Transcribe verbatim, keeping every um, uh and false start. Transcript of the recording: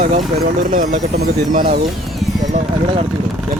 പെരുവള്ളൂരിലെ വെള്ളക്കെട്ട് നമുക്ക് തീരുമാനമാകും. വെള്ളം അതിലൂടെ കടത്തി വിടും.